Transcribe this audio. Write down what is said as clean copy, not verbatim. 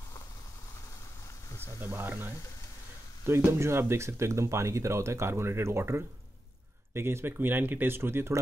ज़्यादा बाहर ना आए। तो एकदम जो है आप देख सकते हो एकदम पानी की तरह होता है कार्बोनेटेड वाटर, लेकिन इसमें क्विनाइन की टेस्ट होती है, थोड़ा।